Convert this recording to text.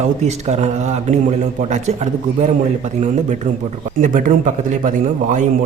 South east corner, அதாவது அக்னி மூலையில் போட்டாச்சு. அடுத்து குபேர மூலையில் பார்த்தீங்கன்னா வந்து பெட்ரூம் போட்டிருக்கோம். இந்த பெட்ரூம் பக்கத்துலேயே பார்த்தீங்கன்னா வாயு.